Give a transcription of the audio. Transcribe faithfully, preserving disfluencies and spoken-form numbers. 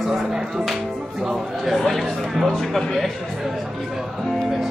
So yeah, what's your, what's your preparations for either?